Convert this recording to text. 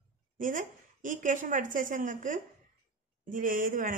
ഇത് ഈ ഇക്വേഷൻ പഠിച്ചു വെച്ചാൽ നിങ്ങൾക്ക് ഇതിലേത് വേണമെങ്കിലും.